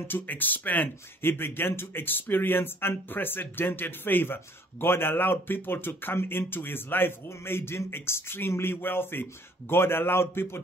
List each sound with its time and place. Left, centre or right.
0.1 s speech: left